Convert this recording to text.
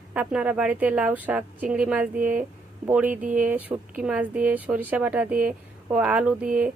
আপনারা বাড়িতে লাউ শাক চিংড়ি মাছ দিয়ে, বড়ি দিয়ে, শুটকি মাছ দিয়ে, সরিষা বাটা দিয়ে ও আলু দিয়ে।